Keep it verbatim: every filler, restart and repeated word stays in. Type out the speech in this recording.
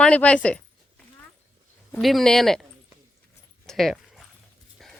પાણી પાય છે બીમને એને છે.